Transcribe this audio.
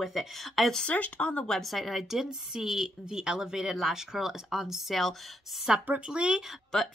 With it. I searched on the website and I didn't see the elevated lash curl is on sale separately, but